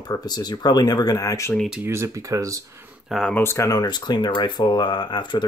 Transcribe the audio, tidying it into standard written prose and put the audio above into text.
Purposes. You're probably never going to actually need to use it because most gun owners clean their rifle after they're